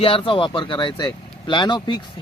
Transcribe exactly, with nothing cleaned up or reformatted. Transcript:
आरचा वापर करायचा आहे. प्लॅनोफिक्स.